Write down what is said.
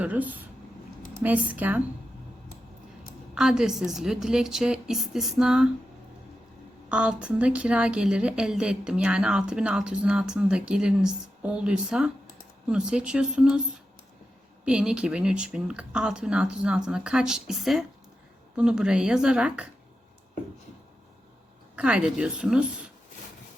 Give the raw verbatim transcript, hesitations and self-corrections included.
Mesken, adres izliyor, dilekçe, istisna altında kira geliri elde ettim. Yani altı bin altı yüzün altında geliriniz olduysa bunu seçiyorsunuz. bin, iki bin, üç bin, altı bin altı yüzün altında kaç ise bunu buraya yazarak kaydediyorsunuz.